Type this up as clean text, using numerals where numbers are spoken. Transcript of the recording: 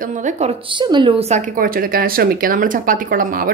കുറച്ചൊന്ന് ലൂസാക്കി കുഴച്ചെടുക്കാൻ ശ്രമിക്കുക. നമ്മൾ ചപ്പാത്തിക്കുള്ള മാവ്.